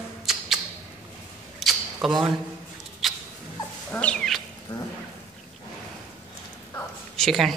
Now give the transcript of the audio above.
Come on. Shake hand.